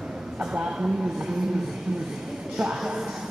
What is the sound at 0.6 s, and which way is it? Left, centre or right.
Speech, centre.